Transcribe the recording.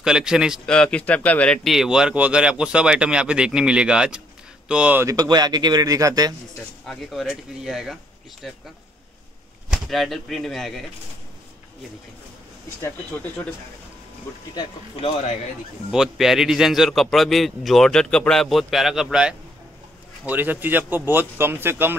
Collection किस type का variety है, वर्क वगैरह आपको सब आइटम यहाँ पे देखने मिलेगा आज। तो दीपक भाई आगे की वैरायटी दिखाते हैं। जी सर, आगे का वैरायटी फिर ये आएगा इस टाइप का ब्राइडल प्रिंट में आएगा ये। देखिए इस टाइप के छोटे छोटे बुट्टी टाइप का फ्लावर आएगा। ये देखिए बहुत प्यारी डिजाइन और कपड़ा भी जॉर्जेट कपड़ा है, बहुत प्यारा कपड़ा है। और ये सब चीज़ आपको बहुत कम से कम।